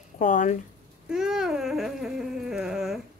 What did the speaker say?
Corn.